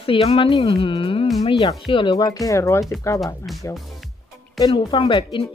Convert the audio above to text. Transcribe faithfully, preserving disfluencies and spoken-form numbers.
เสียงมันนี่อื้อหือไม่อยากเชื่อเลยว่าแค่ร้อยสิบเก้าบาทอ่ะเดี๋ยว เป็นหูฟังแบบ in